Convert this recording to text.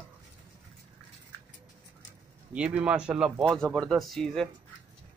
ये भी माशाल्लाह बहुत ज़बरदस्त चीज़ है।